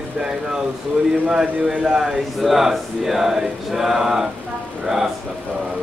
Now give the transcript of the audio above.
Thine house, Holy Emmanuel I. Selassie I, Jah, Rastafari.